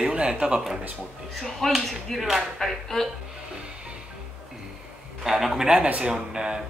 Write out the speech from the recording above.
Ei ole tavapärane smuuti. See haiseb nii rõvedalt. Nagu me näeme, see on.